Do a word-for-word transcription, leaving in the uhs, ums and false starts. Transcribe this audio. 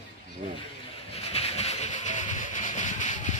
زوين.